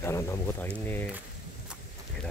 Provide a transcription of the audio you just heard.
대단한 나무가 다 있네.